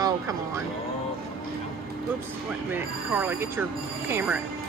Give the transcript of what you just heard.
Oh, come on. Oops, wait a minute. Carla, get your camera.